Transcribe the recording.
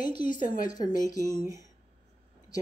Thank you so much for making.